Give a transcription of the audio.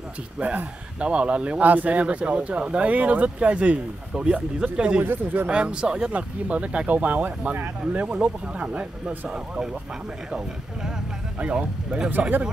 Chỉ mẹ đã bảo là nếu mà như thế nó sẽ hỗ trợ. Đấy, nó rất cái gì, cầu điện thì rất cái gì. Em sợ nhất là khi mà nó cài cầu vào ấy, mà nếu mà lốp nó không thẳng ấy, mà sợ cầu nó phá mẹ cầu. Anh hiểu không? Đấy là sợ nhất.